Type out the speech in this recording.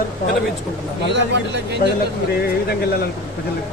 విన్నవించుకుంటున్నాను. ప్రజలకు మీరు ఏ విధంగా వెళ్ళాలనుకుంటున్నారు? ప్రజలకు?